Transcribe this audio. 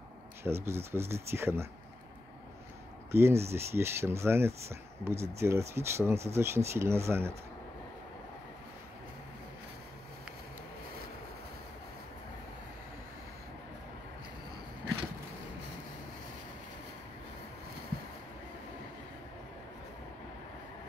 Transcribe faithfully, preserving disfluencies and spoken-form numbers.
Сейчас будет возле Тихона. Пень здесь есть чем заняться. Будет делать вид, что она тут очень сильно занята.